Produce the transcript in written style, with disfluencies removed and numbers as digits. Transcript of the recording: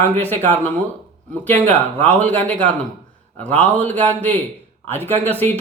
కాంగ్రెసే కారణము, ముఖ్యంగా రాహుల్ గాంధీ కారణము. రాహుల్ గాంధీ అధికంగా సీట్లు.